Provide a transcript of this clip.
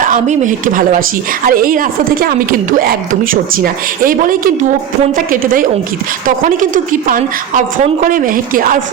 আমি মেহেককে ভালোবাসি, আর এই রাস্তা থেকে আমি কিন্তু একদমই সরছি না। এই বলেই কিন্তু ও ফোনটা কেটে দেয় অঙ্কিত। তখনই কিন্তু কৃপান ফোন করে মেহেককে আর।